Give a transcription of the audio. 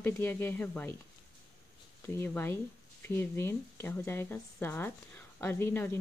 पे दिया गया है y, तो ये y फिर ऋण क्या हो जाएगा 7, और ऋण और ऋण।